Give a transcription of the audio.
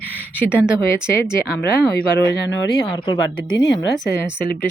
সিদ্ধান্ত হয়েছে যে আমরা ওই 12 জানুয়ারি অর্কর বার্থডের দিনই আমরা সেলিব্রেশন।